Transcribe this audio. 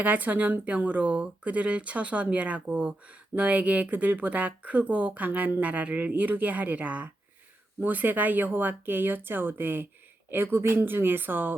내가 전염병으로 그들을 쳐서 멸하고 너에게 그들보다 크고 강한 나라를 이루게 하리라. 모세가 여호와께 여짜오되 애굽인 중에서